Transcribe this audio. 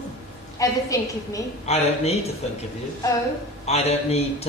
Ever think of me? I don't need to think of you. Oh? I don't need to.